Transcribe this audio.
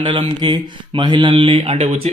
మండలంకి మహిళల్ని అంటే